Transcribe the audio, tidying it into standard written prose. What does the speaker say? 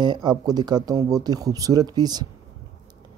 आपको दिखाता हूँ बहुत ही खूबसूरत पीस।